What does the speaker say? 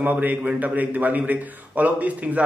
Summer break, winter break, Diwali break, all of these things are.